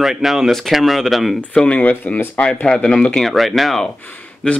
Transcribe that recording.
Right now in this camera that I'm filming with and this iPad that I'm looking at right now. This is